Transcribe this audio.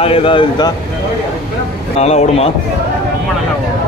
ஏதாவது இருக்கா? நல்லா ஓடுமா? ரொம்ப நல்லா ஓடும்.